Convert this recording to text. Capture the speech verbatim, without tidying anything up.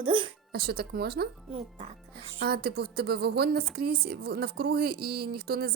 А що, так можна? Ну так, а що? А, типу, в тебе вогонь наскрізь, в- навкруги, і ніхто не.